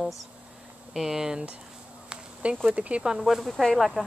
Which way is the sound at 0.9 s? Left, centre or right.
Centre.